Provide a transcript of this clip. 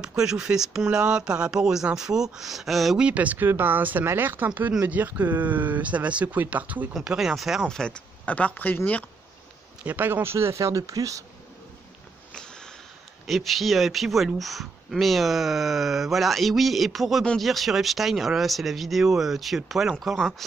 Pourquoi je vous fais ce pont-là par rapport aux infos? Oui, parce que ben ça m'alerte un peu de me dire que ça va secouer de partout et qu'on peut rien faire en fait. À part prévenir, il n'y a pas grand-chose à faire de plus. Et puis voilou. Mais voilà. Et oui, et pour rebondir sur Epstein, oh là là, c'est la vidéo tuyau de poil encore, hein.